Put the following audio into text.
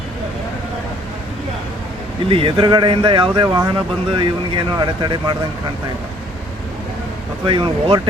ಇಲ್ಲಿ ಎದುರುಗಡೆಯಿಂದ ಯಾವುದೇ ವಾಹನ ಬಂದು ಇವನಿಗೇನು ಅಡೆತಡೆ ಮಾಡ್ದಂಗೆ ಕಾಣ್ತಾ ಇಲ್ಲ, ಅಥವಾ ಇವನು ಓವರ್ಟೇಕ್.